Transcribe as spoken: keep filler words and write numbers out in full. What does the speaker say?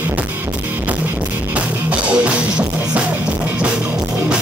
(no speech)